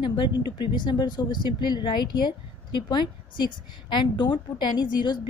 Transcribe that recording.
Number into previous number, so we simply write here 3.6 and don't put any zeros.